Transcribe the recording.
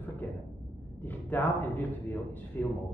Verkennen. Digitaal en virtueel is veel mogelijk.